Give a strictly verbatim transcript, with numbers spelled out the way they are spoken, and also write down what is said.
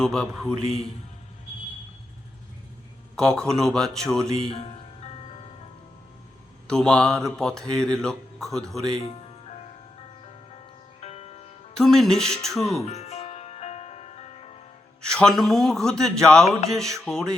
বা ভুলি, কখনো বা চলি তোমার পথের লক্ষ্য ধরে। তুমি নিষ্ঠুর, সন্মুখ হতে যাও যে সরে।